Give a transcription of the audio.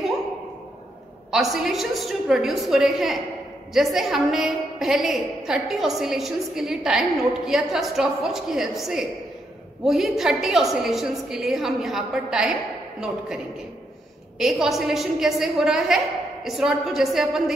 Oscillations जो produce हो रहे हैं, जैसे हमने पहले 30 ऑसिलेशंस के लिए टाइम नोट किया था स्टॉप वॉच की हेल्प से, वही 30 ऑसिलेशंस के लिए हम यहाँ पर टाइम नोट करेंगे। एक ऑसिलेशन कैसे हो रहा है, इस रॉड को जैसे अपन।